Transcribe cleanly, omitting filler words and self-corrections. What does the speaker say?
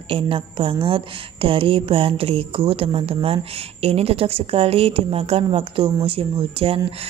Enak banget dari bahan terigu teman-teman. Ini cocok sekali dimakan waktu musim hujan.